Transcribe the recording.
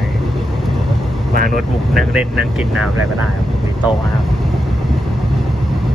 วางโน้ตบุ๊กนั่งเล่นนั่งกินน้ำอะไรก็ได้ครับมีโต๊ะครับ